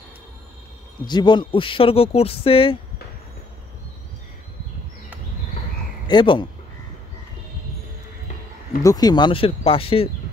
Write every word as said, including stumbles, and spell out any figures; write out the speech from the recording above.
জীবন উৎসর্গ করছে এবং দুঃখী মানুষের পাশে।